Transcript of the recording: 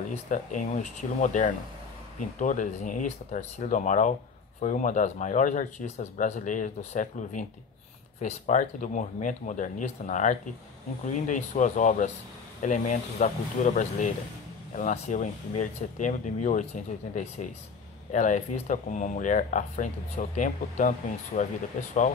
Em um estilo moderno. Pintora e desenhista, Tarsila do Amaral foi uma das maiores artistas brasileiras do século XX. Fez parte do movimento modernista na arte, incluindo em suas obras elementos da cultura brasileira. Ela nasceu em 1º de setembro de 1886. Ela é vista como uma mulher à frente do seu tempo, tanto em sua vida pessoal.